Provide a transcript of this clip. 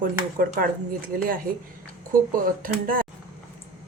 पण ही उकड काढून घेतलेली आहे. खूप थंड.